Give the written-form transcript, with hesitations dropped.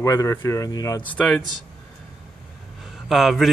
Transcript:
Weather if you're in the United States. Video.